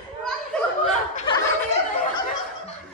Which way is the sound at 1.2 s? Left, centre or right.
Centre.